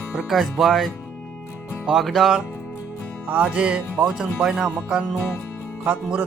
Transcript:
પ્રકાશભાઈ પાઘડાળ. આજે બાવચંદભાઈના મકાનનું ખાતમુહૂર્ત.